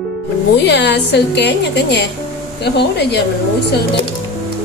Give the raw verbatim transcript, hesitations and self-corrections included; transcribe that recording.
Mình muối uh, sư ké nha cả nhà. Cái hố đây giờ mình muối sư luôn.